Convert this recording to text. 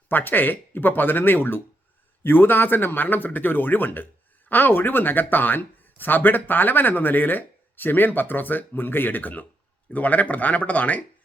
പക്ഷേ ഇപ്പൊ 11 ഉള്ളൂ. യൂദാസിന്റെ മരണം സൃഷ്ടിച്ച ഒരു ഒഴിവുണ്ട്. ആ ഒഴിവ് നികത്താൻ സഭയുടെ തലവൻ എന്ന നിലയിൽ ശിമയോൻ പത്രോസ് മുൻകൈ എടുക്കുന്നു. ഇത് വളരെ പ്രധാനപ്പെട്ടതാണ്.